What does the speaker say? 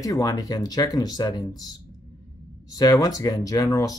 If you want, you can check in your settings. So once again, general,